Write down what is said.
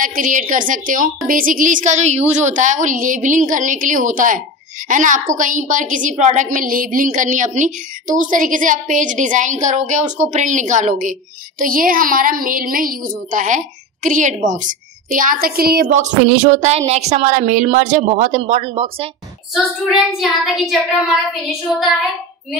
Create कर सकते हो। बेसिकली इसका जो यूज होता है वो लेबलिंग करने के लिए होता है, है ना। आपको कहीं पर किसी प्रोडक्ट में लेबलिंग करनी है अपनी, तो उस तरीके से आप पेज डिजाइन करोगे और उसको प्रिंट निकालोगे। तो ये हमारा मेल में यूज होता है क्रिएट बॉक्स। तो यहाँ तक के लिए ये बॉक्स फिनिश होता है। नेक्स्ट हमारा मेल मर्ज है, बहुत इंपॉर्टेंट बॉक्स है। सो स्टूडेंट्स, यहाँ तक ये चैप्टर हमारा फिनिश होता है।